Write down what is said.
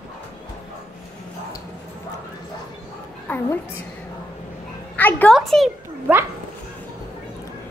I go to.